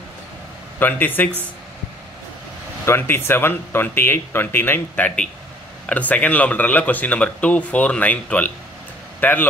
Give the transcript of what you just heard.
26, 27, 28, 29, 30. அடுத்து second லோமீட்டரில் question number 2, 4, 9, 12. Third.